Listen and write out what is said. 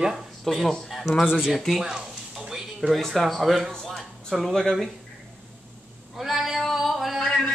Entonces no, nomás desde aquí. Pero ahí está. A ver, saluda, Gaby. Hola, Leo, hola.